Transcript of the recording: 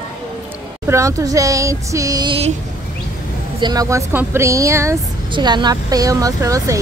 Pronto, gente. Fizemos algumas comprinhas. Chegar no AP eu mostro pra vocês.